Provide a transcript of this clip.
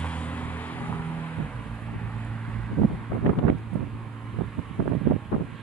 (no speech)